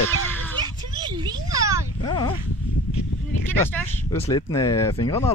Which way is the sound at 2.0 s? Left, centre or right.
Centre.